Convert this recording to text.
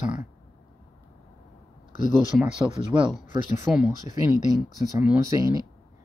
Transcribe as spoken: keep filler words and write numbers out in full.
Time. 'Cause it goes for myself as well, first and foremost, if anything, since I'm the one saying it.